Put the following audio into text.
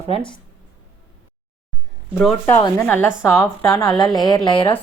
Friends. Parotta வந்து நல்லா சாஃப்டாக நல்லா லேயர் லேயராக.